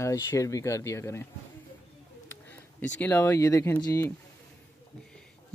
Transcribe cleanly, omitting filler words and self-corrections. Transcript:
Share भी कर दिया करें। इसके अलावा ये देखें जी।